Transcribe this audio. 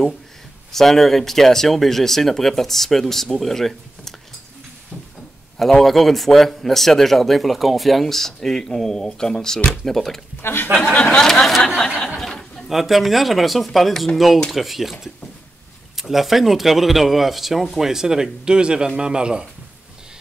Sans leur implication, BGC ne pourrait participer à d'aussi beaux projets. Alors, encore une fois, merci à Desjardins pour leur confiance et on recommence ça n'importe quand. En terminant, j'aimerais ça vous parler d'une autre fierté. La fin de nos travaux de rénovation coïncide avec deux événements majeurs.